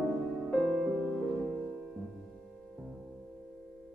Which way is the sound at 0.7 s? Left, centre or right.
Centre.